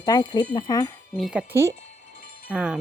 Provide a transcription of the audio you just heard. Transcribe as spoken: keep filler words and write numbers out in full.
ใต้คลิปนะคะ มีกะทิ อ่า